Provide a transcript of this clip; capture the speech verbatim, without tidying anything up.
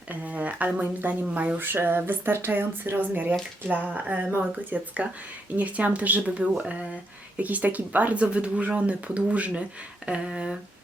Ale moim zdaniem ma już wystarczający rozmiar jak dla małego dziecka i nie chciałam też, żeby był jakiś taki bardzo wydłużony, podłużny.